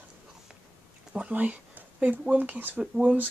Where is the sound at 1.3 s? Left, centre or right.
Right.